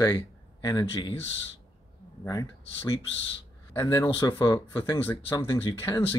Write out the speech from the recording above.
Say energies, right? Sleeps. And then also for things that some things you can see.